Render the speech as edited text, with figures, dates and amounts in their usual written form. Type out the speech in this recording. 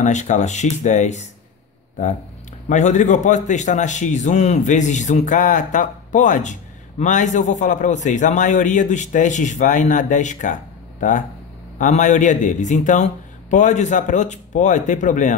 Na escala X10, tá? Mas, Rodrigo, eu posso testar na X1 vezes 1K, tá? Pode, mas eu vou falar para vocês, a maioria dos testes vai na 10K, tá? A maioria deles. Então, pode usar para outros? Pode, tem problema.